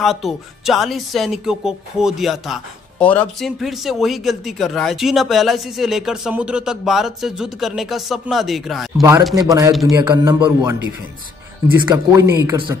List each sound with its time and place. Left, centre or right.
0.0 s speech: centre
9.3 s a man's voice: centre
11.8 s a man's voice: centre